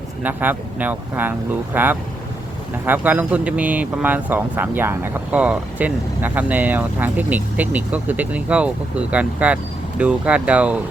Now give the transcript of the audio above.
นะครับ แนวทางดูครับ นะครับ การลงทุนจะมีประมาณ 2-3 อย่างนะครับ ก็เช่นนะครับแนวทางเทคนิคเทคนิคก็คือเทคนิคก็คือการคาดดูคาดเดา